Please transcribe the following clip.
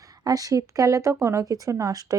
আর শীতকালে তো কোনো কিছু নষ্ট।